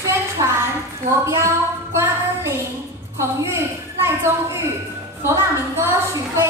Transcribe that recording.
宣传国标关恩林、彭玉、赖宗玉、佛朗明哥许慧。